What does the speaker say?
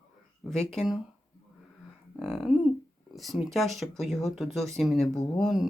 викину. Ну, сміття, щоб його тут зовсім і не було.